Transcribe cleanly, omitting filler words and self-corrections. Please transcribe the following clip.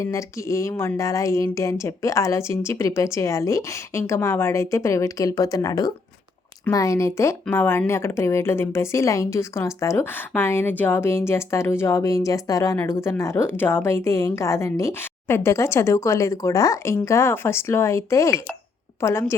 డిన్నర్కి ఏం వండాలా ఏంటి అని చెప్పి ఆలోచించి ప్రిపేర్ చేయాలి. ఇంకా మా వాడైతే ప్రైవేట్కి వెళ్ళిపోతున్నాడు. మా ఆయన అయితే మా వాడిని అక్కడ ప్రైవేట్లో దింపేసి లైన్ చూసుకుని వస్తారు. మా ఆయన జాబ్ ఏం చేస్తారు, జాబ్ ఏం చేస్తారు అని అడుగుతున్నారు. జాబ్ అయితే ఏం కాదండి, పెద్దగా చదువుకోలేదు కూడా. ఇంకా ఫస్ట్లో అయితే పొలం.